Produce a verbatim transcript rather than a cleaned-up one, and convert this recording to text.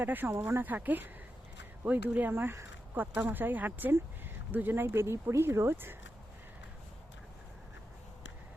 একটা সম্ভাবনা থাকে। ওই দূরে আমার কর্তামশাই হাঁটছেন, দুজনাই বেরিয়ে পড়ি রোজ।